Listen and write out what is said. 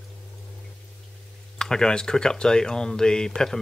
Hi guys, quick update on the pepper